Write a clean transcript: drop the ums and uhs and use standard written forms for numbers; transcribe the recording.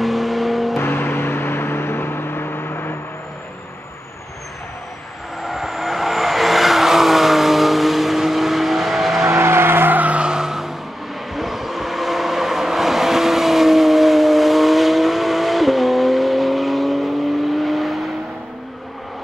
(no speech)